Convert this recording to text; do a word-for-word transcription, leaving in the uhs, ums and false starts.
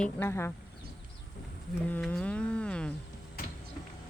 นะคะ อืม